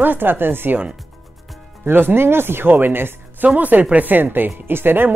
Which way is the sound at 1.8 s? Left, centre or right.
Right.